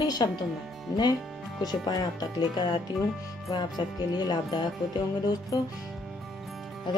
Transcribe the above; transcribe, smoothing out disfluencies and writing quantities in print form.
शब्दों में मैं कुछ उपाय आप तक लेकर आती हूँ, वह आप सबके लिए लाभदायक होते होंगे दोस्तों।